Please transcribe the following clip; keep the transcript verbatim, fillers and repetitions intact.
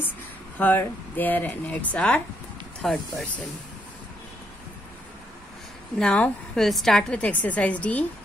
Her, their and its are third person. Now we'll start with exercise D.